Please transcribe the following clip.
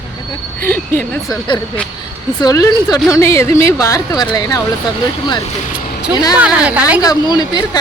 என்ன சொல்றது, சொல்லுன்னு சொன்னோடனே எதுவுமே வார்த்தை வரல. ஏன்னா அவ்வளோ சந்தோஷமா இருக்கு. ஏன்னா நாங்கள் 3 பேர்.